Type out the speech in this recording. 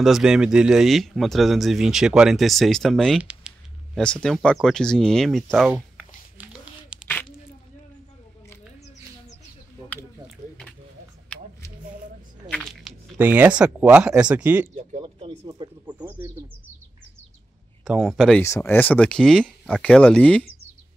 Das BM dele aí, uma 320 E46 também. Essa tem um pacotezinho M e tal. Tem essa quarta, essa aqui. E aquela que tá lá em cima perto do portão é dele também. Então, peraí, são essa daqui, aquela ali.